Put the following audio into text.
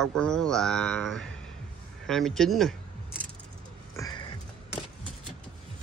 Của nó là 29 nè.